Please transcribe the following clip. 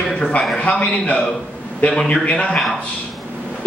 Temperature finder. How many know that when you're in a house,